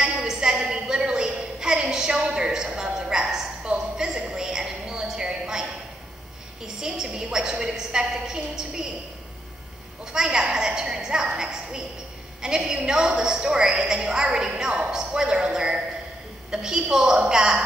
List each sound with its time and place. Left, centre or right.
0.0 s a sound: centre
6.8 s a woman's voice: centre
10.1 s a woman's voice: centre